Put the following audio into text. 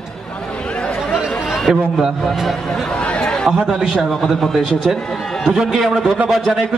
এবং আহাদ আলী সাহেব আমাদের মধ্যে এসেছেন। দুজনকেই আমরা ধন্যবাদ জানাই।